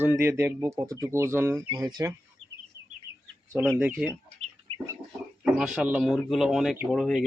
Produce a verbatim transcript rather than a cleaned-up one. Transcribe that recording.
ওজন দিয়ে দেখবো কতটুকু ওজন হয়েছে, চলেন দেখি। মাশাআল্লাহ, মুরগিগুলো অনেক বড় হয়ে গেছে।